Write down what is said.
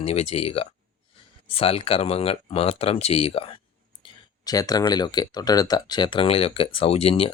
എന്നിവ ചെയ്യുക. സൽക്കർമ്മങ്ങൾ മാത്രം ചെയ്യുക. ക്ഷേത്രങ്ങളിലൊക്കെ, തൊട്ടടുത്ത ക്ഷേത്രങ്ങളിലൊക്കെ സൗജന്യ.